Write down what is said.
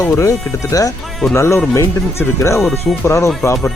ஒரு கிட்டத்தட்ட ஒரு நல்ல ஒரு மெயின்டெனன்ஸ் இருக்கிற ஒரு சூப்பரான ஒரு ப்ராப்பர்ட்டி.